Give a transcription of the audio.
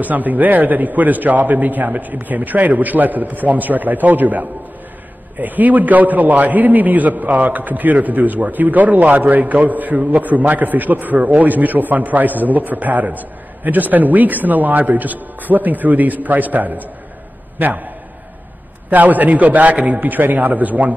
Something there that he quit his job and became a trader, which led to the performance record I told you about. He would go to the library. He didn't even use a computer to do his work. He would go to the library, go through, look through microfiche, look for all these mutual fund prices and look for patterns, and just spend weeks in the library just flipping through these price patterns. Now, and he'd go back and he'd be trading out of his one